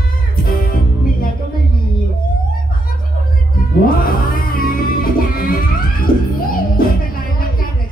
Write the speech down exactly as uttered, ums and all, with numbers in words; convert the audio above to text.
เมียก็ไม่มี ว้า ไม่เป็นไรนะจ๊ะเดี๋ยว